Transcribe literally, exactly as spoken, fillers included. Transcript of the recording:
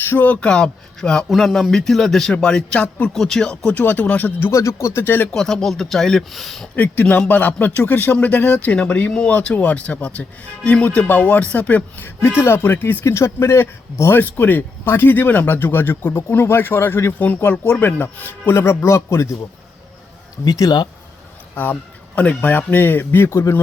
দর্শক, আহ, ওনার নাম মিথিলা, দেশের বাড়ি চাঁদপুর কচুয়া কচুয়াতে। ওনার সাথে যোগাযোগ করতে চাইলে, কথা বলতে চাইলে একটি নাম্বার আপনার চোখের সামনে দেখা যাচ্ছে। এই নাম্বার ইমো আছে, হোয়াটসঅ্যাপ আছে। ইমোতে বা হোয়াটসঅ্যাপে মিথিলা আপুর একটি স্ক্রিনশট মেরে ভয়েস করে পাঠিয়ে দেবেন, আমরা যোগাযোগ করব। কোনো ভাই সরাসরি ফোন কল করবেন না, করলে আমরা ব্লক করে দেব। মিথিলা, আম, অনেক ভাই আপনি বিয়ে করবেন।